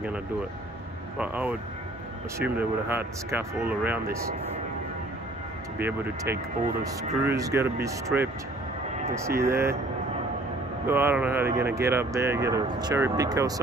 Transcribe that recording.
Gonna do it. But I would assume they would have had scaff all around this to be able to take all the screws. Gotta be stripped. You can see there. Well, I don't know how they're gonna get up there, get a cherry picker or something.